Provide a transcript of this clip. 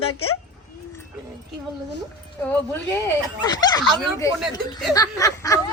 ডাকে। কি বললো জানো? ও ভুল গে। আমি ওর ফোনের দিকে।